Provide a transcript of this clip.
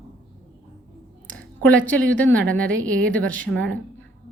കുളച്ചൽ യുദ്ധം നടന്നത് ഏത് വർഷമാണ്?